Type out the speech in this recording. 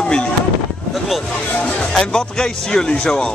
Familie. Dat klopt. En wat racen jullie zoal?